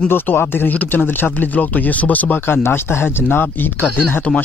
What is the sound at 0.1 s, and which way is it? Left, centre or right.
Speech, left.